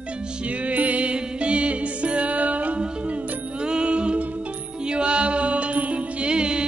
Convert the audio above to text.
ရွှေပြည့်စုံရွာပုံကျင်။